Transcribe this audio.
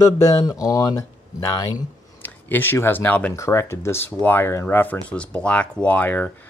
Have been on 9. Issue has now been corrected. This wire in reference was black wire.